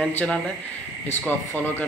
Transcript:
Main channel है, इसको आप फॉलो कर।